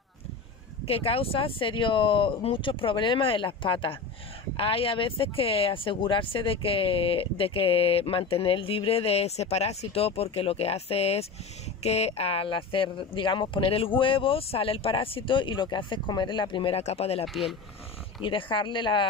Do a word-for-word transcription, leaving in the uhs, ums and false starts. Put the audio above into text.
Que causa serios, muchos problemas en las patas. Hay a veces que asegurarse de que, de que mantener libre de ese parásito, porque lo que hace es que al hacer, digamos, poner el huevo, sale el parásito y lo que hace es comer en la primera capa de la piel y dejarle la